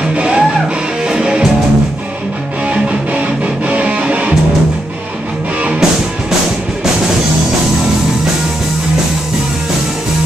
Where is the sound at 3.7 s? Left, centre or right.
Right.